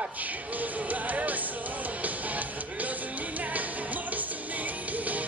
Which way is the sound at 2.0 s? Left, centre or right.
Right.